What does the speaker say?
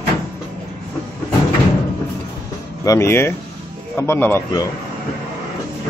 그 다음에 얘 3번 남았고요.